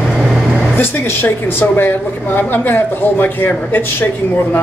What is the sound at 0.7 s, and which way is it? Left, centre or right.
A woman's voice, left.